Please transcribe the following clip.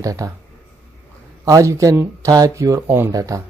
Data, or you can type your own data.